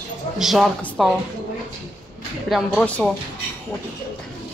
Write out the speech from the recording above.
Жарко стало. Прям бросила. Вот.